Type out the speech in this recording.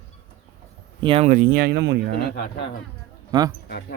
เฮียมันก็สิเฮียอยู่นำหมู่นี่นะ ขาดค่าครับ ฮะ ขาดค่า